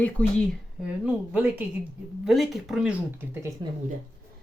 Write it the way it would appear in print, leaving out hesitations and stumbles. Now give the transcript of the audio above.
Ну, великих проміжутків таких не буде.